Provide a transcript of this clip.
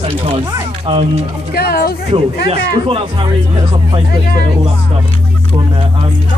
Same time. Girls. Cool. Yeah, we'll call out to Harry. Hit us up on Facebook, Twitter, all that stuff on there.